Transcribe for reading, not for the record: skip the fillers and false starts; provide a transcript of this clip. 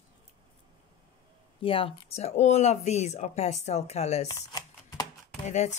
Yeah, so all of these are pastel colors. Okay, that's